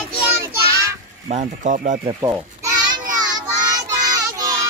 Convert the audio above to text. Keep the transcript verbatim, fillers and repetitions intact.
បានប្រកបដោយព្រះពរ។